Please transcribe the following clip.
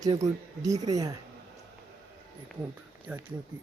यात्रियों को डीक रहे हैं। ये ऊँट यात्रियों की।